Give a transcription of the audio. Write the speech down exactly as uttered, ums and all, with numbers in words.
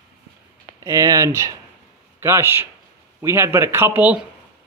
And gosh, we had but a couple.